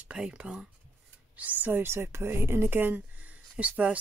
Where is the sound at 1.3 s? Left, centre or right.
Right.